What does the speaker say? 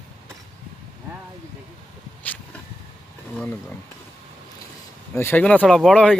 সেগুলো থোড়া বড় হয়ে।